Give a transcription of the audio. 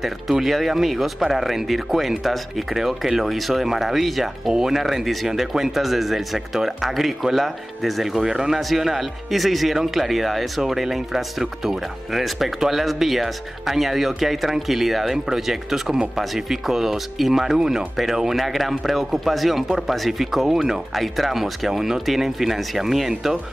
Tertulia de amigos para rendir cuentas y creo que lo hizo de maravilla. Hubo una rendición de cuentas desde el sector agrícola, desde el gobierno nacional y se hicieron claridades sobre la infraestructura. Respecto a las vías, añadió que hay tranquilidad en proyectos como Pacífico 2 y Mar 1, pero una gran preocupación por Pacífico 1. Hay tramos que aún no tienen financiamiento.